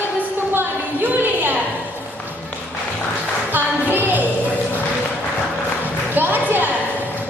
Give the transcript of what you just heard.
Выступали Юлия, Андрей, Катя.